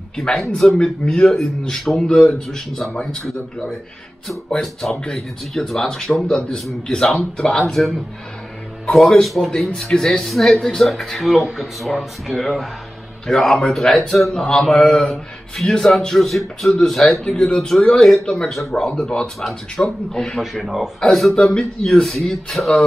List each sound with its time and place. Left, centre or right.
0.1 s speech: centre
4.5 s speech: centre
8.8 s speech: centre